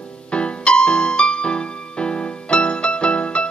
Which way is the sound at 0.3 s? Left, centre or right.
Left.